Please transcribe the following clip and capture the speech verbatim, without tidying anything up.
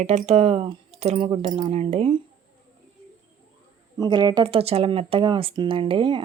గ్రేటర్తో తురుముకుంటున్నానండి. గ్రేటర్తో చాలా మెత్తగా వస్తుందండి.